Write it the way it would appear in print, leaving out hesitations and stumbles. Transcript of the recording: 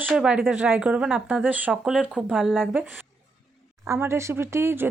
অবশ্যই বাড়িতে ট্রাই করবেন, আপনাদের সকলের খুব ভালো লাগবে। আমার রেসিপিটি।